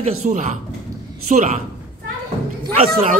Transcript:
سرعة، سرعة، أسرع.